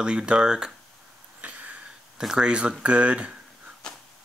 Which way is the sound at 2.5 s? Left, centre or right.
Centre.